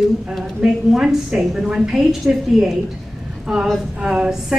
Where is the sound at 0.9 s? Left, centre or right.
Centre.